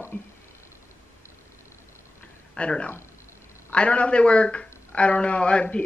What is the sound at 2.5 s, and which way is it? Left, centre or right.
Speech, left.